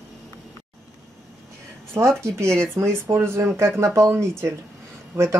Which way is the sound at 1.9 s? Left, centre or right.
Right.